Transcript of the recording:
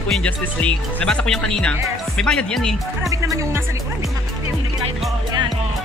Po yung Justice League. Nabasa ko yung kanina. May bayad yan eh. Arabic naman yung nasa likuran. Hindi ko makakita yung bayad. Oh, yan. Oh.